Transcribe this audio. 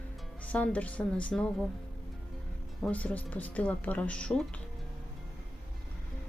Сандерсона знову ось розпустила парашут.